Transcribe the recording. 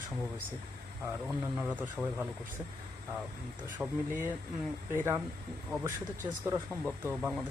সম্ভব হয়েছে। আর অন্যান্যরা তো সবাই ভালো করছে। তো সব মিলিয়ে এই রান অবশ্যই তো চেঞ্জ করা সম্ভব। তো বাংলাদেশ।